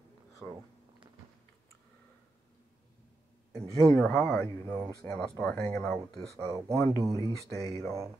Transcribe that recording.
So in junior high, you know what I'm saying, I started hanging out with this one dude. He stayed on.